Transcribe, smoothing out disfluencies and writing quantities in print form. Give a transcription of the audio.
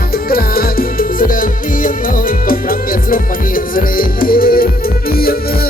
ក្លាញស្ដើងនាងអើយ ក៏ប្រាប់អ្នកស្រុកមកនាងស្រី នាងអ